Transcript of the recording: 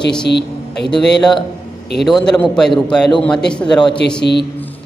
వచ్చేసి 5,735 రూపాయలు, మధ్యస్థ ధర వచ్చేసి.